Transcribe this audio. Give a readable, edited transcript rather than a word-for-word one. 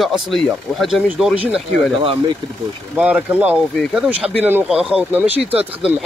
أصلية وحاجه مش d'origine نحكيو عليها. ما يكذبوش. بارك الله فيك. هذا واش حبينا نوقعوا خوتنا، ماشي انت تخدم.